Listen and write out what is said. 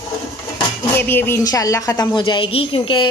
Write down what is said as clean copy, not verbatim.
ये भी अभी इंशाल्लाह ख़त्म हो जाएगी, क्योंकि।